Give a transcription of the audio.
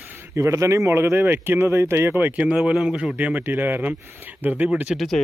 ഇവിടെ തന്നെ ഈ മുളക് തൈ വയ്ക്കുന്നത്, ഈ തൈയൊക്കെ വയ്ക്കുന്നത് പോലെ നമുക്ക് ഷൂട്ട് ചെയ്യാൻ പറ്റിയില്ല. കാരണം ധൃതി പിടിച്ചിട്ട്.